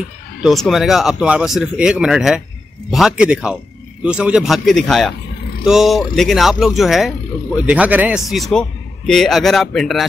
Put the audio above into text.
तो उसको मैंने कहा अब तुम्हारे पास सिर्फ 1 मिनट है, भाग के दिखाओ। तो उसने मुझे भाग के दिखाया। तो लेकिन आप लोग जो है देखा करें इस चीज़ को कि अगर आप इंटरनेशनल।